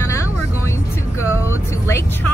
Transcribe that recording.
We're going to go to Lake